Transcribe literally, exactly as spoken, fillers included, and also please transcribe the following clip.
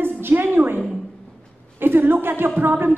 Is genuine. If you look at your problem.